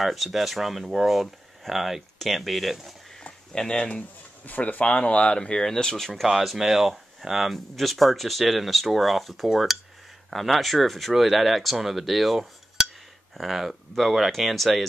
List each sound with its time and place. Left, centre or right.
0.0 s speech: centre
3.5 s speech: left
4.5 s speech: left; by 6.2 s centre
6.2 s speech: centre